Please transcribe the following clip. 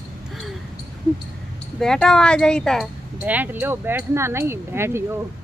बैठा आ जाई था। बैठ लो, बैठना नहीं, बैठ यो।